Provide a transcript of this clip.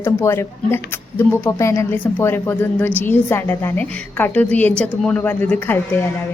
ಪೋರೆ ದುಂಬು ಪೊಪ್ಪ ಎನನ್ ಲೆಸೊಂದು ಪೋರೆ ಪೋದು ಉಂದೊಂಜಿ ಯೂಸ್ ಆಂಡ ದಾನೆ ಕಟುದು ಎಂಚ ತುಂಬುಂಡು ಪಂದುದು ಕಲ್ತೆ ಯಾನ್.